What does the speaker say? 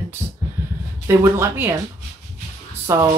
They wouldn't let me in. So